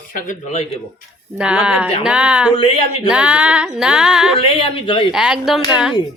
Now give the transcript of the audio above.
সাথে ধলাই দেবো। না, না। চলেই আমি না, না। চলেই আমি ধলাই। একদম না।